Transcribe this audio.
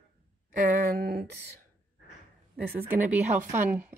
And this is going to be how fun.